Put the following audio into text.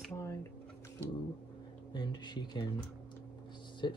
Slide, blue, and she can sit.